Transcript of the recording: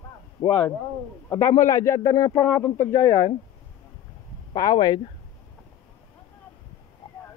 Wan. Adda mo la, adda nga pangatong tadyayan. Paawid.